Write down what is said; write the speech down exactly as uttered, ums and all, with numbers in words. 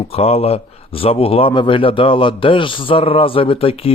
Шукала, за вуглами виглядала, де ж, зарази ви такі?